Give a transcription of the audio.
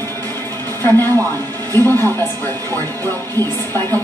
From now on, you will help us work toward world peace by